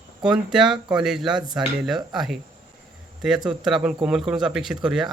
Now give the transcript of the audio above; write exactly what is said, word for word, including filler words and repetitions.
कोणत्या कॉलेजला झालेलं आहे? तर याचं उत्तर आपण कोमलकडूनच अपेक्षित करूया.